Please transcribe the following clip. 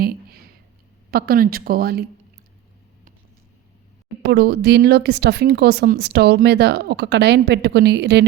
పక్కన ఉంచుకోవాలి. ఇప్పుడు దీనిలోకి స్టఫింగ్ కోసం స్టవ్ మీద ఒక కడాయిని పెట్టుకుని 2